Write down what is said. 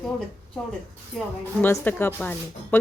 मस्त कप आले पण.